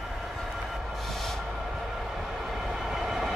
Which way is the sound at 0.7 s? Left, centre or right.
Centre.